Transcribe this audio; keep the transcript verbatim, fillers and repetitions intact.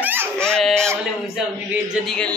हमने मुझसे अपनी बेइज्जती कर।